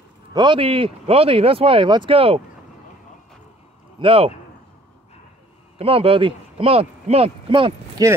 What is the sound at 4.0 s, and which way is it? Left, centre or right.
Speech, right.